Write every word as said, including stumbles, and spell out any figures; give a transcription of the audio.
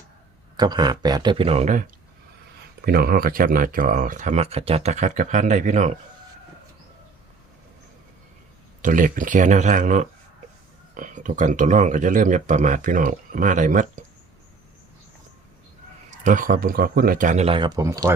กับห้าแปดได้อพี่น้องเด้อ พี่น้องเฮาก็แคปหน้าจอเอาถ้ามักขจัดตะคัดกระพันได้พี่น้อง ตัวเลขเป็นแค่แนวทางเนาะ ตัวกันตัวร่องก็จะเริ่มอย่าประมาทพี่น้องมาได้หมด เนาะขอบคุณขอบคุณอาจารย์ในไลน์ครับผมคอย